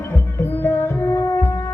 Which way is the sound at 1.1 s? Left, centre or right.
Left.